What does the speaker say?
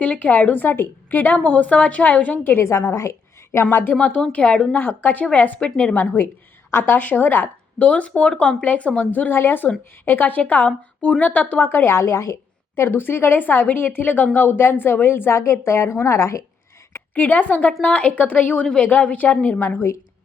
खेळाडूंसाठी क्रीडा महोत्सवाचे आयोजन केले जाणार आहे. या माध्यमातून खेळाडूंना हक्काचे व्यासपीठ निर्माण होईल. आता शहरात दोन स्पोर्ट कॉम्प्लेक्स मंजूर झाले असून एकाचे काम पूर्णत्वाकडे आले आहे, तर दुसरीकडे सावेडी येथील गंगा उद्यान जवळील जागेत तयार होणार आहे. क्रीडा संघटना एकत्र येऊन वेगळा विचार निर्माण होईल.